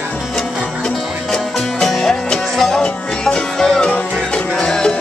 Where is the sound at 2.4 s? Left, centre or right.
Centre.